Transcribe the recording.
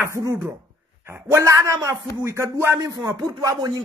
A futuu doroŋ. Walla a niŋ a maŋ futuu, i ka duwaa miŋ faŋo pour tubaaboo ɲiŋ.